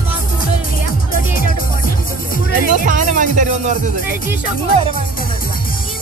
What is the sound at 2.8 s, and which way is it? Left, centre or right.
Music, right.